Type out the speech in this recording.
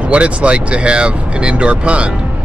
What it's like to have an indoor pond.